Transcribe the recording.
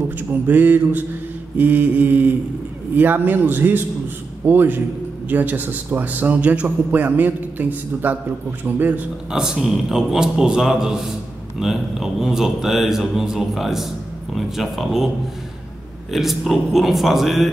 Corpo de Bombeiros e há menos riscos hoje diante dessa situação, diante do acompanhamento que tem sido dado pelo Corpo de Bombeiros? Assim, algumas pousadas, né, alguns hotéis, alguns locais, como a gente já falou, eles procuram fazer.